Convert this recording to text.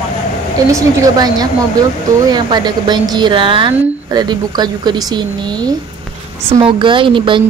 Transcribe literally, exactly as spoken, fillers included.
Dan di sini juga banyak mobil tuh yang pada kebanjiran, pada dibuka juga di sini. Semoga ini banjir.